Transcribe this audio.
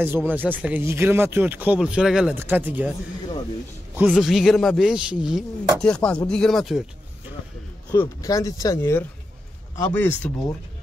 Aziz obunachilar, sizlarga 24 Cobalt so'raganlar diqqatiga. Kuzov 25, texpasport 24. Xo'p, konditsioner, ABS bor.